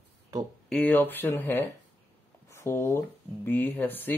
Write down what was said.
तो A option है 4, B है 6।